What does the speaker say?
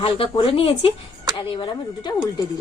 হালকা করে নিয়েছি। আর এবার আমি রুটিটা উল্টে দিলাম।